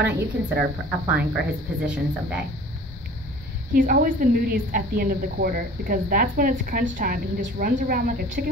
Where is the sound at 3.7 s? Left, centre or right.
Right.